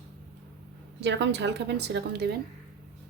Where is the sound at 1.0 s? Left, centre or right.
Right.